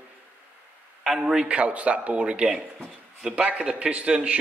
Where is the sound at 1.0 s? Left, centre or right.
Centre.